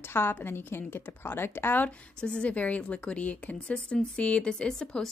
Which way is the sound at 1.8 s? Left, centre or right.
Centre.